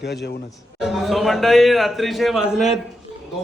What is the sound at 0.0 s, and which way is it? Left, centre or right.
Speech, left.